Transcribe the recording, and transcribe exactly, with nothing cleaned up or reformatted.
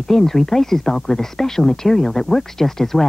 Thins replaces bulk with a special material that works just as well.